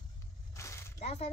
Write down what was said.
دست.